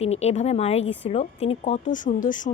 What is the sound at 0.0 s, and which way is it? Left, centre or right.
A woman's voice, left.